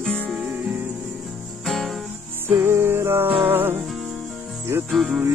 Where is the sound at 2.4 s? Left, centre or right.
Right.